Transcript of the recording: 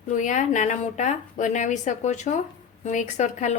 લોયા નાના મોટા બનાવી શકો છો. હું એક સરખા.